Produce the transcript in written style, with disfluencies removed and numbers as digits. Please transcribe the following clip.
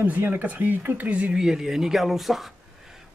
مزيانه، كتحيد tout résiduel، يعني كاع الوسخ.